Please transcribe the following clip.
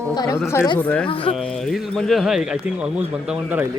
खरं तर तेच होत आहे. रील म्हणजे हा एक I think almost बनता बनता राहिली.